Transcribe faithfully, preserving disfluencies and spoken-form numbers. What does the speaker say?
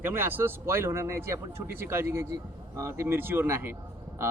त्यामुळे असं स्पॉईल होणार नाही याची आपण छोटीशी काळजी घ्यायची. अं, ते मिरचीवरून आहे.